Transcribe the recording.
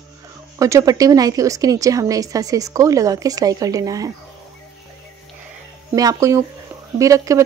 और जो पट्टी बनाई थी उसके नीचे हमने इस तरह से इसको लगा के सिलाई कर लेना है। मैं आपको यूँ भी रख के।